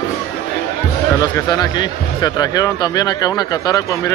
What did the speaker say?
De los que están aquí, se trajeron también acá una cataracua, miren.